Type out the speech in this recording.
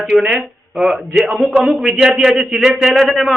વિદ્યાર્થીઓને જે અમુક અમુક વિદ્યાર્થી આજે સિલેક્ટ થયેલા છે ને, એમાં.